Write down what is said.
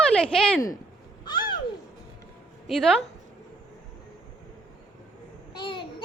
അല്ലേ? ഹെൻ. ഇതോ?